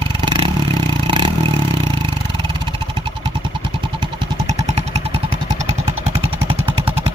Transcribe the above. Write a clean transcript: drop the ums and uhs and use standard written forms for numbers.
(no speech)